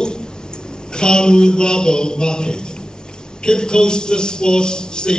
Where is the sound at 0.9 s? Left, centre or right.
Left.